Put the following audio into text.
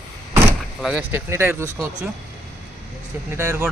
అలాగే stepney tyre చూసుకోవచ్చు. Stepney tyre కూడా.